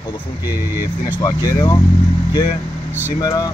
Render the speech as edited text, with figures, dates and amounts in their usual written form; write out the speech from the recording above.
Αποδοθούν και οι ευθύνες στο ακέραιο και σήμερα.